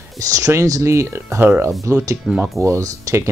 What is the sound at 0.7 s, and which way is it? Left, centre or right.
Speech, right.